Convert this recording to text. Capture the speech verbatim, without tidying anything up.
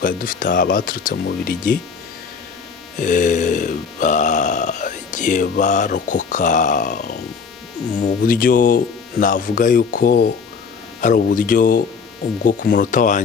Twari dufite abaturutse mu Bubiligi bagiye barokoka mu buryo navuga yuko ari uburyo bwo ku munota wa.